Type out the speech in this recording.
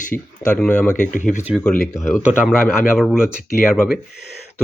তার জন্য আমাকে একটু হিপিচিপি করে লিখতে হয়। উত্তরটা আমি আবার বলেছি ক্লিয়ারভাবে। তো।